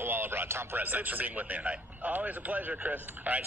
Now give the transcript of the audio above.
While abroad. Tom Perez, thanks for being with me tonight. Always a pleasure, Chris. All right.